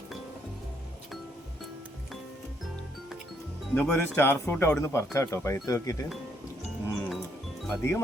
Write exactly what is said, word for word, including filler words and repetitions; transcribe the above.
ഇതിപ്പോ ഒരു star fruit അവിടുന്ന് പറിച്ചാട്ടോ, പഴുത്ത് നോക്കിയിട്ട്. ഉം. അധികം.